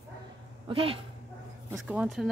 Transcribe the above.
Okay, let's go on to the